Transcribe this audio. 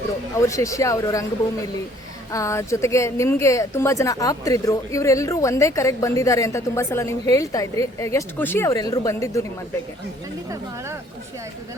ಅವ್ರ ಶಿಷ್ಯ ಅವರು ರಂಗಭೂಮಿಲಿ, ಜೊತೆಗೆ ನಿಮಗೆ ತುಂಬ ಜನ ಆಪ್ತರಿದ್ರು. ಇವರೆಲ್ಲರೂ ಒಂದೇ ಕರೆಗೆ ಬಂದಿದ್ದಾರೆ ಅಂತ ತುಂಬ ಸಲ ನೀವು ಹೇಳ್ತಾ ಇದ್ರಿ. ಎಷ್ಟು ಖುಷಿ ಅವರೆಲ್ಲರೂ ಬಂದಿದ್ದು ನಿಮ್ಮ ಮದುವೆಗೆ? ಖಂಡಿತ ಬಹಳ ಖುಷಿ ಆಯ್ತು.